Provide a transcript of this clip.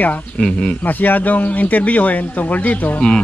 Masyadong interviewin tungkol dito.